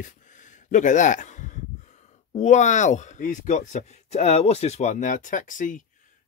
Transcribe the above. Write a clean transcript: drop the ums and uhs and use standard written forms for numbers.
Look at that. Wow. He's got some. What's this one now? Taxi.